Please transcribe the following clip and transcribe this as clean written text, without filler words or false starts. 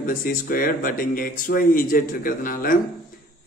C square. But இங்கே X Y Z இருக்கிறதுனால.